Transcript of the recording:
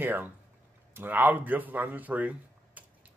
Here. And all the gifts was on the tree.